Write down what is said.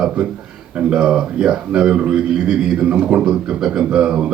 Happen. And yeah, ನಾವೆಲ್ಲರೂ ಇಲ್ಲಿ ಇದೀವಿ. ಇದನ್ನ ನಂಬ್ಕೊಂಡು ಬದುಕ್ತಿರ್ತಕ್ಕಂಥ ಒಂದು.